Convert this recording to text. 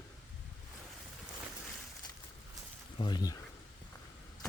Fajnie.